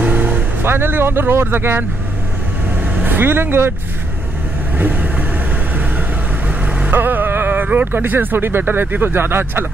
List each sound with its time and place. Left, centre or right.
0.0 s vehicle: right
0.6 s speech: right
3.0 s speech: right
6.9 s speech: right